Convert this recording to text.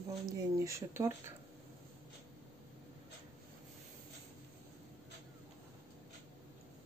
Обалденнейший торт.